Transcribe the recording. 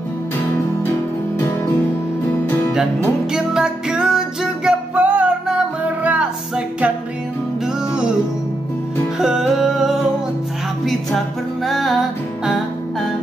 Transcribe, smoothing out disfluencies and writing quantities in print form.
Dan mungkin aku juga pernah merasakan rindu, oh, tapi tak pernah.